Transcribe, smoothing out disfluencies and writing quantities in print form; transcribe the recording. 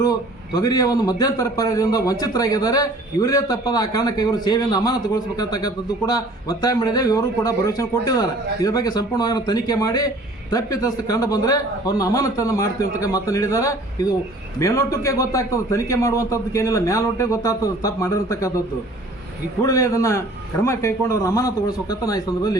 ತೊಗರಿಯ ಒಂದು ಮಧ್ಯಂತರ ಪರಿಹಾರದಿಂದ ವಂಚಿತರಾಗಿದ್ದಾರೆ. ಇವರೇ ತಪ್ಪದ ಆ ಕಾರಣಕ್ಕೆ ಇವರು ಸೇವೆಯನ್ನು ಅಮಾನತುಗೊಳಿಸಬೇಕಂತಕ್ಕಂಥದ್ದು ಕೂಡ ಒತ್ತಾಯ ಮಾಡಿದೆ. ಇವರು ಕೂಡ ಭರವಸೆ ಕೊಟ್ಟಿದ್ದಾರೆ. ಇದರ ಬಗ್ಗೆ ಸಂಪೂರ್ಣವಾಗಿ ತನಿಖೆ ಮಾಡಿ ತಪ್ಪಿತಸ್ಥ ಕಂಡು ಬಂದರೆ ಅವ್ರನ್ನ ಅಮಾನತನ್ನು ಮಾಡ್ತೀವಿ ಅಂತಕ್ಕ ಮಾತನ್ನು ಹೇಳಿದ್ದಾರೆ. ಇದು ಮೇಲ್ನೋಟಕ್ಕೆ ಗೊತ್ತಾಗ್ತದೆ, ತನಿಖೆ ಮಾಡುವಂಥದ್ದಕ್ಕೆ ಏನಿಲ್ಲ, ಮೇಲ್ನೋಟಕ್ಕೆ ಗೊತ್ತಾಗ್ತದೆ ತಪ್ಪು ಮಾಡಿರ್ತಕ್ಕಂಥದ್ದು. ಈ ಕೂಡಲೇ ಅದನ್ನು ಕ್ರಮ ಕೈಗೊಂಡು ಅವ್ರನ್ನ ಅಮಾನತುಗೊಳಿಸಬೇಕಂತ ನಾ ಈ ಸಂದರ್ಭದಲ್ಲಿ.